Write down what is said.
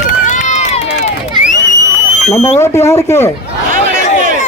நம்ம ஓட்டு யாருக்கு?